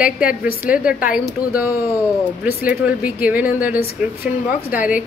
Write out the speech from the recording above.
Select that bracelet. The time to the bracelet will be given in the description box. Direct.